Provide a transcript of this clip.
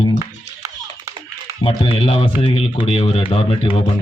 மற்ற எல்லா வசதிகளும் கூடிய ஒரு டார்மெட்ரி ஓபன்.